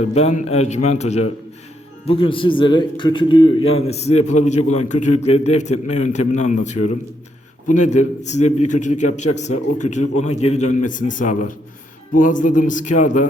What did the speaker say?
Ben Ercüment Hoca. Bugün sizlere kötülüğü, yani size yapılabilecek olan kötülükleri deftetme yöntemini anlatıyorum. Bu nedir? Size bir kötülük yapacaksa o kötülük ona geri dönmesini sağlar. Bu hazırladığımız kağıda